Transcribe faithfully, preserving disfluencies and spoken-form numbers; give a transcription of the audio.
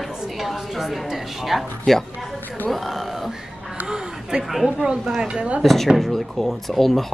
The stand, just the dish, yeah? Yeah. Cool. It's like old world vibes. I love it. This chair is really cool. It's old mahogany.